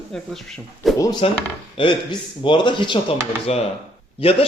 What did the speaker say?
Yaklaşmışım. Oğlum sen... Evet, biz bu arada hiç atamıyoruz ha. Ya da